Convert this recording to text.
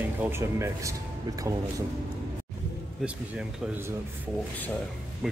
Culture mixed with colonialism. This museum closes at 4, so we're